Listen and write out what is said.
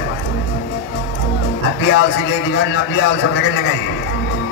അഭ്യാസിലേക്ക് കാണുന്ന അഭ്യാസ പ്രകടനങ്ങൾ.